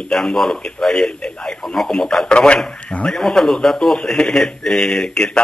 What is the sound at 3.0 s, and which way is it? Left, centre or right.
Speech, centre.